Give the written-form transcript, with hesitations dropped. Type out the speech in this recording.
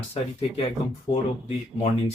Nursery থেকে একদম 4 অব্দি মর্নিং।